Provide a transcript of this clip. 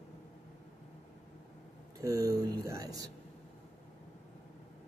To you guys.